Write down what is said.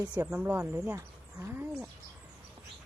เสียบน้ำร้อนเลยเนี่ยตายละ